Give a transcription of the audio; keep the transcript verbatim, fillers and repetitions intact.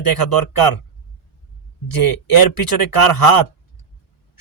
দেখা দরকার যে এর পিছনে কার হাত।